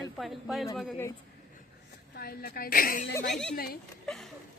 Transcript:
पायल, पायल बघा गाईज. पायलला काय झालेलं नाही माहित नाही.